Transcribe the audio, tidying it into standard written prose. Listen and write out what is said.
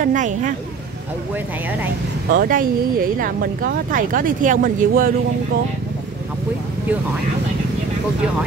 Trên này ha. Ở quê thầy ở đây. Ở đây như vậy là mình có thầy có đi theo mình về quê luôn không cô? Không biết, chưa hỏi. Cô chưa hỏi.